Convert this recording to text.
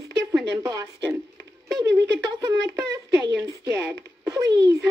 Different in Boston. Maybe we could go for my birthday instead. Please.